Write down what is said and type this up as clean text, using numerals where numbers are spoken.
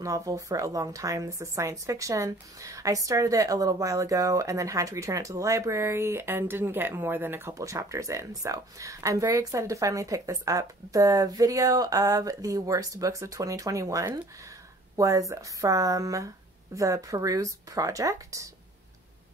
Novel for a long time. This is science fiction. I started it a little while ago and then had to return it to the library and didn't get more than a couple chapters in. So I'm very excited to finally pick this up. The video of the worst books of 2021 was from the Peruse Project.